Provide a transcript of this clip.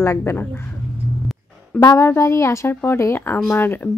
লাগবে না। বাবার বাড়ি আসার পরে আমার